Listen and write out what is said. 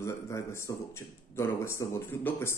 Dare questo, cioè, do questo voto, do questo.